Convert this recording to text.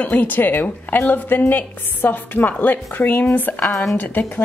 Too. I love the NYX Soft Matte Lip Creams and the